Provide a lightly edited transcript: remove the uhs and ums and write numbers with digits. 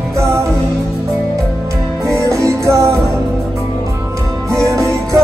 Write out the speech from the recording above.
Calling, hear me calling, hear me calling.